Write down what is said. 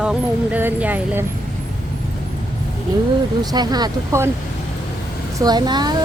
องมุมเดินใหญ่เลย ดูชายหาดทุกคน สวยไหม?